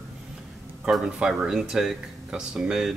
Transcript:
Carbon fiber intake, custom made.